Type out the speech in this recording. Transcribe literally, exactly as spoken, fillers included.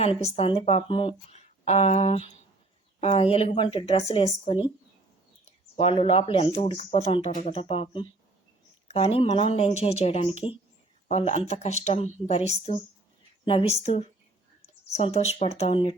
అనిపిస్తుంది పాపము. ఎలుగుబంటి డ్రెస్సులు వేసుకొని వాళ్ళు లోపల ఎంత ఉడికిపోతూ ఉంటారు కదా పాపం. కానీ మనల్ని ఎంజాయ్ చేయడానికి వాళ్ళు అంత కష్టం భరిస్తూ, నవ్విస్తూ, సంతోషపడుతూ.